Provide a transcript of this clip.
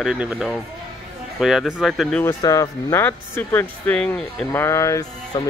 I didn't even know. But yeah, this is like the newest stuff. Not super interesting in my eyes. Some